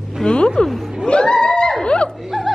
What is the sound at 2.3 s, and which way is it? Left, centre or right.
Music, centre.